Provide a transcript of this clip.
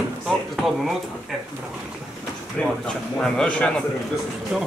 Zglob unutra. Bravo. Odlično. Ajmo još jednom.